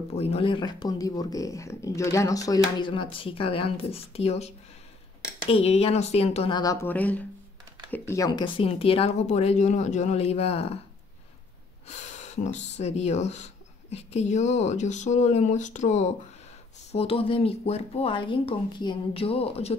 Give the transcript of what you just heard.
Y no le respondí porque yo ya no soy la misma chica de antes, tíos. Y yo ya no siento nada por él. Y aunque sintiera algo por él, yo no le iba... No sé, Dios. Es que yo solo le muestro fotos de mi cuerpo a alguien con quien yo